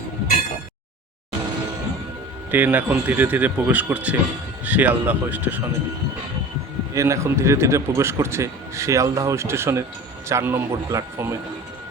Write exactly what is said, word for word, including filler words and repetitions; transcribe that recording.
Train এখন ধীরে ধীরে প্রবেশ করছে শিয়ালদাহ স্টেশনে। ট্রেন এখন ধীরে ধীরে প্রবেশ করছে শিয়ালদাহ স্টেশনের চার নম্বর প্ল্যাটফর্মে।